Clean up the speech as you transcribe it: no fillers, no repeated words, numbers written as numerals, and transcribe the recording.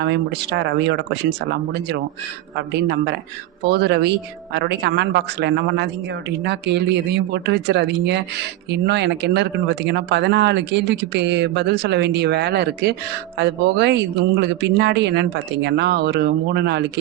முடிச்சிட்டா ரவியோட questions எல்லாம் முடிஞ்சிரும் அப்படின்னு நம்புகிறேன். போதும் ரவி, மறுபடியும் கமெண்ட் பாக்ஸில் என்ன பண்ணாதீங்க அப்படின்னா கேள்வி எதையும் போட்டு வச்சிடாதீங்க. இன்னும் எனக்கு என்ன இருக்குன்னு பார்த்தீங்கன்னா 14 கேள்விக்கு பதில் சொல்ல வேண்டிய வேலை இருக்குது. அது போக இது உங்களுக்கு பின்னாடி என்னென்னு பார்த்தீங்கன்னா ஒரு 3-4.